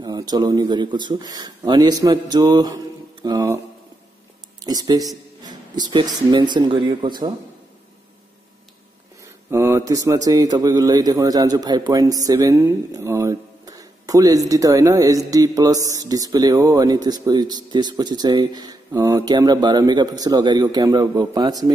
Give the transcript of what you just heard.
चलाउने गरेको छु। अनि यसमा जो स्पेक्स मेन्सन गरिएको छ, त्यसमा चाहिँ तपाईलाई देखाउन चाहन्छु 5.7 फुल एचडी त होइन, HD plus display हो। अनि त्यसपछि चाहिँ क्यामेरा 12 मेगापिक्सल, अगाडिको क्यामेरा 5।